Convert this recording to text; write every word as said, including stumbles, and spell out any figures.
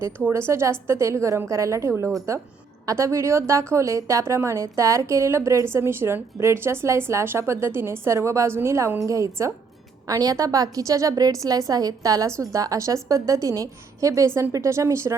थोडंसं जास्त तेल गरम करायला ठेवलं होतं. आता व्हिडिओत दाखवले त्याप्रमाणे तयार केलेलं ब्रेडचं मिश्रण ब्रेडच्या स्लाइसला अशा पद्धतीने सर्व बाजूनी लावून घ्यायचं. आणि आता बाकीच्या ज्या ब्रेड स्लाइस आहेत त्यालासुद्धा अशाच पद्धतीने हे बेसन पिठाच्या मिश्रण.